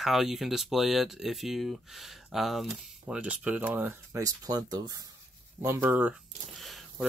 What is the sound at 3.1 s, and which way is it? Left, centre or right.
Speech, right.